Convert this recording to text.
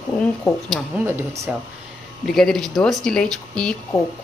Com coco. Não, meu Deus do céu. Brigadeiro de doce de leite e coco.